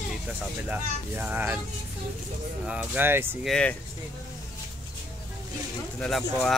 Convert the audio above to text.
Dito sa kabila. Yan. Guys, sige. Dito na lang po.